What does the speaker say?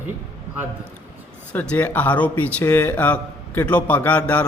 હાથ ધરી. સર, જે આરોપી છે કેટલો પગારદાર?